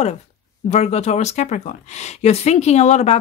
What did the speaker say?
Virgo, Taurus, Capricorn. You're thinking a lot about